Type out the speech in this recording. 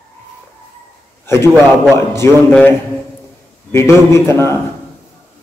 ᱦᱤᱡᱩᱜᱼᱟ ᱟᱵᱚᱣᱟᱜ ᱡᱤᱭᱚᱱ ᱨᱮ, ᱵᱤᱰᱟᱹᱣ ᱜᱮ ᱠᱟᱱᱟ᱾